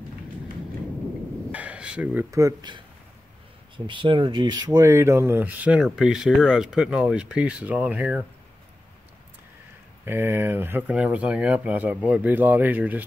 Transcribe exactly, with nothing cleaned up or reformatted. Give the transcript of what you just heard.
See, we put some Synergy suede on the centerpiece here. I was putting all these pieces on here and hooking everything up, and I thought, boy, it'd be a lot easier just